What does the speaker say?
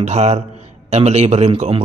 Dhar, MLA barim ka.